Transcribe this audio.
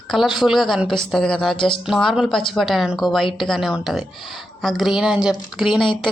కలర్ఫుల్గా కనిపిస్తుంది కదా. జస్ట్ నార్మల్ పచ్చి బఠానీ అనుకో వైట్గానే ఉంటుంది. ఆ గ్రీన్ అని చెప్పి గ్రీన్ అయితే.